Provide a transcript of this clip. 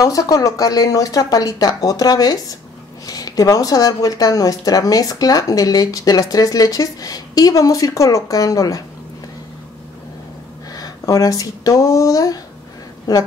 Vamos a colocarle nuestra palita otra vez. Le vamos a dar vuelta a nuestra mezcla de leche, de las tres leches, y vamos a ir colocándola. Ahora sí, toda la